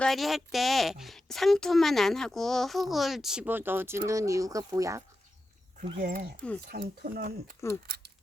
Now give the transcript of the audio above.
분갈이 할 때 상토만 안 하고 흙을 집어 넣어주는 이유가 뭐야? 그게 응. 상토는 응.